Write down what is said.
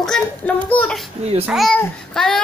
Bukan lembut. Iya, sama. Kalau.